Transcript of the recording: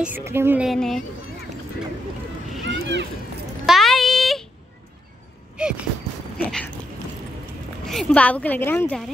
Ice cream लेने। Bye. बाबू को लग रहा है हम जा रहे हैं।